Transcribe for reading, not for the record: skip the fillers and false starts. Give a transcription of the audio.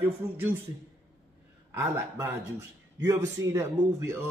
Your fruit juicy? I like my juice. You ever seen that movie,